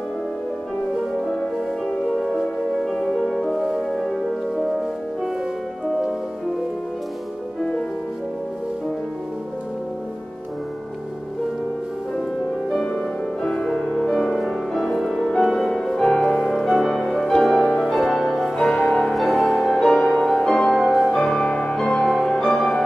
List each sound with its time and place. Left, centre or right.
1.3 s music: centre
2.0 s music: centre
5.9 s music: centre
12.6 s music: centre
16.4 s music: centre
17.0 s music: centre
20.1 s music: centre
20.3 s music: centre